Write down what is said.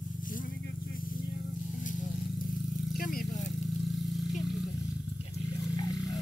You wanna go to Come here, come here, buddy. Come here, buddy. Come here, buddy. Come here, little.